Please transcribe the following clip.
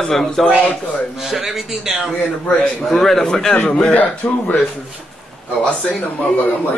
Dog. Shut everything down. We in the breaks, man. Beretta forever, man. We got two vests. Oh, I seen them motherfucker. I'm like,